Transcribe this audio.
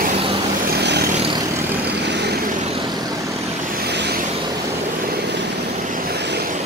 (no speech)